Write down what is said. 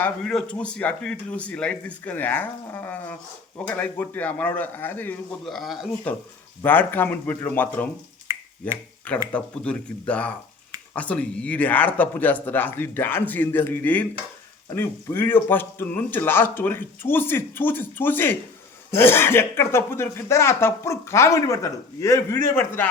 Video చూసి అటు ఇటు చూసి లైట్ తీసుకొని ఒక లైక్ కొట్టి మనోడు అది కొద్దిగా చూస్తారు. బ్యాడ్ కామెంట్ పెట్టడం మాత్రం ఎక్కడ తప్పు దొరికిద్దా, అసలు ఈడు ఏడ తప్పు చేస్తాడా, అసలు ఈ డ్యాన్స్ ఏంది, అసలు ఈడేం అని వీడియో ఫస్ట్ నుంచి లాస్ట్ వరకు చూసి చూసి చూసి ఎక్కడ తప్పు దొరికిద్దా ఆ తప్పును కామెంట్ పెడతాడు. ఏ వీడియో పెడతాడు.